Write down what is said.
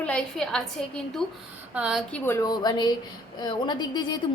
লাইফে আছে, কিন্তু কি বলবো, মানে ওনার দিক দিয়ে যেহেতু।